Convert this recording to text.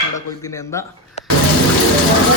ಮಾಡಕ್ಕೆ ಹೋಗ್ತೀನಿ ಅಂದ.